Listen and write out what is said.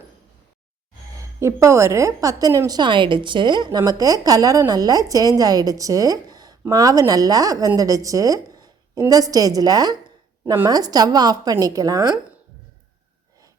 இப்போ ஒரு 10 நிமிஷம் ஆயிடுச்சு. நமக்கு கலரு நல்லா சேஞ்ச் ஆயிடுச்சு. மாவு நல்லா வெந்துடுச்சு. இந்த ஸ்டேஜில் நம்ம ஸ்டவ் ஆஃப் பண்ணிக்கலாம்.